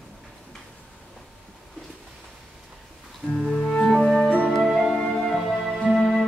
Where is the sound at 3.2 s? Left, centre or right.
Left.